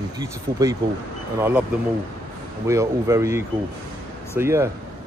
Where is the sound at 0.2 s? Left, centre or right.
Centre.